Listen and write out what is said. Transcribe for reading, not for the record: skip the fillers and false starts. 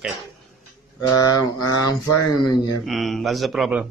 Okay. I'm fine, meneer. What's the problem?